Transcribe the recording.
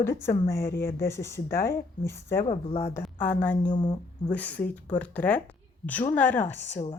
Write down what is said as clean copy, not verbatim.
Знаходиться мерія, де засідає місцева влада, а на ньому висить портрет Джуна Рассела.